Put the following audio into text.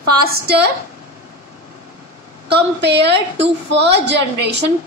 Faster compared to first generation.